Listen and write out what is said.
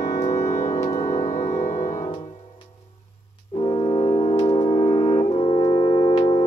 (no speech)